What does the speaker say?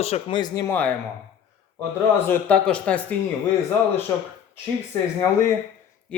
Залишок ми знімаємо. Одразу також на стіні. Ви залишок чикси зняли. І